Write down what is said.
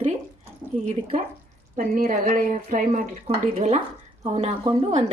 ರೀ. ಈಗ ಇದಕ್ಕೆ ಪನ್ನೀರ್ ಅಗಳೆ ಫ್ರೈ ಮಾಡಿ ಇಟ್ಕೊಂಡಿದ್ವಲ್ಲ, ಅವನ್ನ ಹಾಕ್ಕೊಂಡು ಒಂದು.